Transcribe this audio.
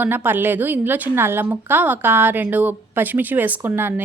ఉన్నా పర్లేదు. ఇందులో చిన్న అల్లం ముక్క, ఒక 2 పచ్చిమిర్చి వేసుకున్నాను.